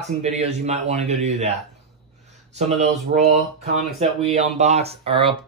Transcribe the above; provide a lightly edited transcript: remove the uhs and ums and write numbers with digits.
Videos, you might want to go do that. Some of those raw comics that we unbox are up.